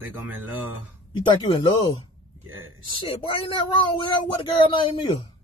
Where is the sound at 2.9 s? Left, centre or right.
Left.